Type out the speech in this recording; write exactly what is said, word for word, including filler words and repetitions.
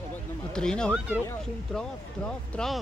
Der Trainer hat gerade gesagt, drauf, drauf, drauf.